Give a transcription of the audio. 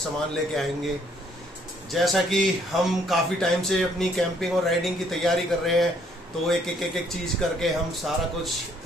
सामान लेके आएंगे। जैसा कि हम काफ़ी टाइम से अपनी कैंपिंग और राइडिंग की तैयारी कर रहे हैं, तो एक एक एक एक चीज़ करके हम सारा कुछ।